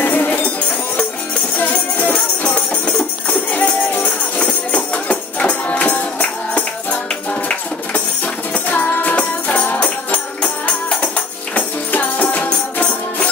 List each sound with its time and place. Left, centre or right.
0.0 s music: left
1.6 s music: left
2.1 s music: left
11.5 s music: left